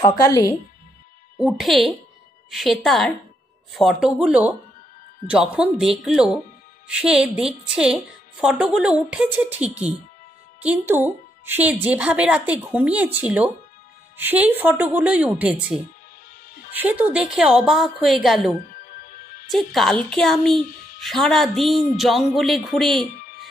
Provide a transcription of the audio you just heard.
সকালে উঠে সে তার ফটোগুলো যখন দেখল, সে দেখছে ফটোগুলো উঠেছে ঠিকই, কিন্তু সে যেভাবে রাতে ঘুমিয়েছিল সেই ফটোগুলোই উঠেছে। সে তো দেখে অবাক হয়ে গেল যে কালকে আমি সারা দিন জঙ্গলে ঘুরে।